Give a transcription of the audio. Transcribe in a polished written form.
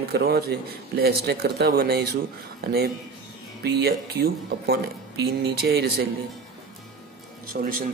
કરવાનો છે, એટલે એસને કર્તા બનાવીશું અને પી ક્યુ અપોન પી નીચે આવી જશે, એટલે સોલ્યુશન.